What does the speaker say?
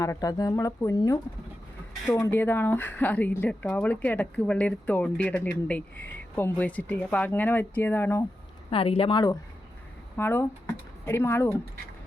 കേട്ടോ. അത് നമ്മളെ പൊന്നു തോണ്ടിയതാണോ അറിയില്ല കേട്ടോ. അവൾക്ക് ഇടയ്ക്ക് വെള്ളൊരു തോണ്ടിയിടലുണ്ടേ കൊമ്പ് വെച്ചിട്ട്. അപ്പോൾ അങ്ങനെ പറ്റിയതാണോ അറിയില്ല. മാളുവോ മാളുവോ എടി മാളുവോ.